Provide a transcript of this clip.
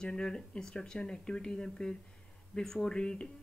General instruction activities हैं। फिर before read.